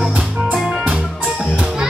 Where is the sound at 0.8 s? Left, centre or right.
Right.